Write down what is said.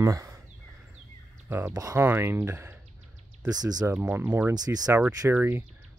Behind, this is a Montmorency sour cherry.